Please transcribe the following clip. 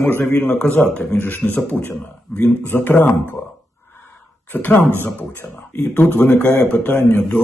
Можна вільно казати, він же ж не за Путіна, він за Трампа. Це Трамп за Путіна. І тут виникає питання до